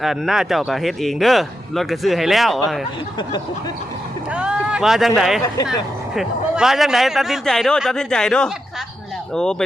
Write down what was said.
อันหน้าเจ้าก็เฮ็ดเองเด้อรถก็ซื้อให้แล้ว ว่าจังได ว่าจังไดตัดสินใจดูตัดสินใจดู โอ้ไป